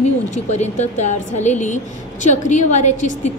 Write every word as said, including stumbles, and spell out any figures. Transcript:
उंचीपर्यंत तयार झालेली चक्रीय वाऱ्याची स्थिती.